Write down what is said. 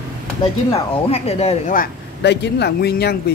Đây chính là ổ HDD này các bạn. Đây chính là nguyên nhân vì.